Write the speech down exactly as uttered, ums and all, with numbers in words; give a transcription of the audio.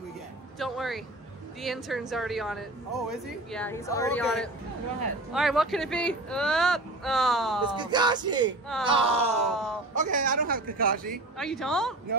We get? Don't worry. The intern's already on it. Oh, is he? Yeah, he's already oh, okay. on it. Go ahead. All right, what could it be? Up. Oh. It's Kakashi. Oh. Oh. Okay, I don't have Kakashi. Oh, you don't? No.